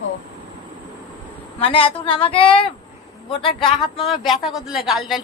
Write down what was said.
মানে এতক্ষণ আমাকে গোটা গা হাত পা ব্যথা করে দিলে, গাল ডাল।